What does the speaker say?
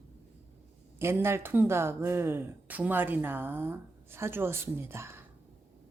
옛날 통닭을 두 마리나 사주었습니다.